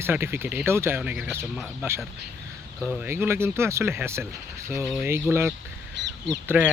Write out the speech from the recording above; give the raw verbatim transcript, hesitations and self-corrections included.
Certificate, এটাও চায় অনেকের কাছে বাসার। তো এগুলো কিন্তু আসলে হ্যাসেল। সো এইগুলার উতরে।